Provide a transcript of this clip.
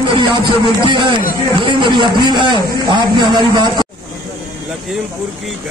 मेरी आपसे विनती है, यही मेरी अपील है, आपने हमारी बात। लखीमपुर की।